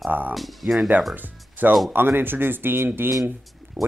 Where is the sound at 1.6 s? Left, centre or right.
Right.